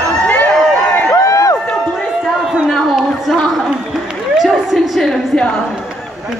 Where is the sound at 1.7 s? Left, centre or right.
Centre.